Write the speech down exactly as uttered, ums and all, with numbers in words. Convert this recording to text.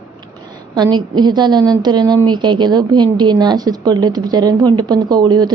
आणि हे झाल्यानंतर आहे ना मी काय केलं, भेंडी ना असेच पडले होते बिचारे, भेंडी पण कवळी होते.